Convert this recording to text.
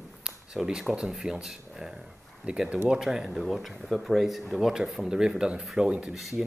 So these cotton fields, they get the water and the water evaporates. The water from the river doesn't flow into the sea.